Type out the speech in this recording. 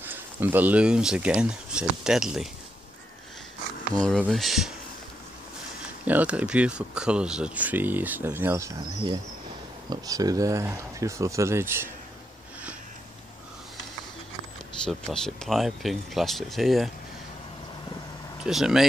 And balloons again, which are deadly. More rubbish. Yeah, look at the beautiful colours of the trees and everything else around here. Up through there, beautiful village. So plastic piping, plastic here. Just amazing.